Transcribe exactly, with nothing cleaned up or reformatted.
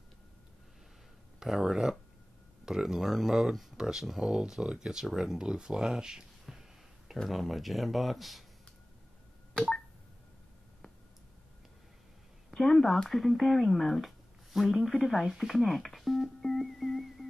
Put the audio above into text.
Power it up, put it in learn mode, press and hold till it gets a red and blue flash. Turn on my Jambox. Jambox is in pairing mode, waiting for device to connect.